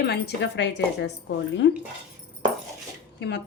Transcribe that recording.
మంచిగా ఫ్రై చేసేసుకోవాలి. ఈ మొత్తం.